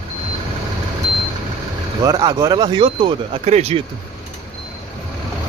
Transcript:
Agora ela riou toda, acredito.